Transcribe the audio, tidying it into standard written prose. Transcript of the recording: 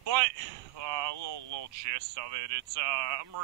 But a little gist of it. It's I'm